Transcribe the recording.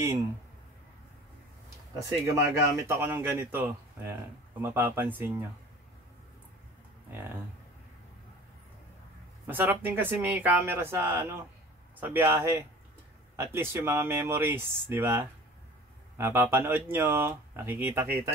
Kasi gumagamit ako ng ganito. Ayan, kung mapapansin nyo. Ayan. Masarap din kasi may camera sa ano, sa biyahe. At least yung mga memories, di ba? Mapapanood nyo, nakikita-kita.